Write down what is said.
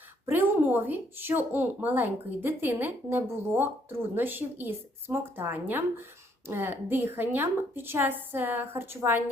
При умові, що у маленької дитини не було труднощів із смоктанням, диханням під час харчування.